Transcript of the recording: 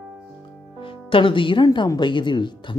தனது 2ஆம் வயதில்.